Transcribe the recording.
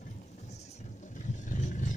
(no speech)